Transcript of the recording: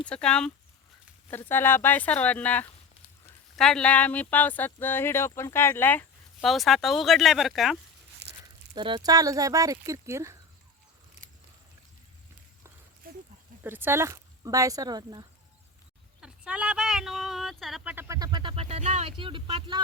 आमचं काम. तर चला, बाय सर्वांना. काढलाय आम्ही पावसात हिडो पण काढलाय. पाऊस आता उघडलाय बरं का. तर चालूच आहे बारीक किरकिर. तर चला, बाय सर्वांना. तर चला बायनो, चला, पटा पटा पटा पटा लावायची एवढी पात लाव.